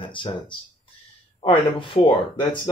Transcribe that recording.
That sense. All right, number 4. That's